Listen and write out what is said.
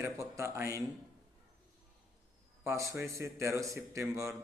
নিরাপত্তা আইন পাশ হয়েছে 13 সেপ্টেম্বর।